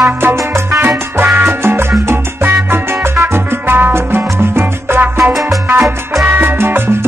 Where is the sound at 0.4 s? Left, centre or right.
Right.